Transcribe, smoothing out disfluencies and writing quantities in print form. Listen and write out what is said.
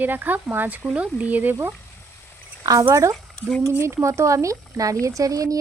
রাখা মাছগুলো দিয়ে দেব। আবারও 2 মিনিট মতো আমি নাড়িয়ে চাড়িয়ে নিয়ে।